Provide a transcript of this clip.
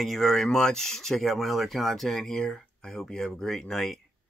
Thank you very much. Check out my other content here. I hope you have a great night.